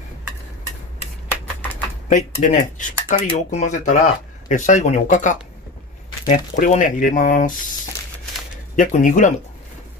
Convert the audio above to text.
はい。でね、しっかりよく混ぜたら、最後におかか。ね、これをね、入れます。約 2g。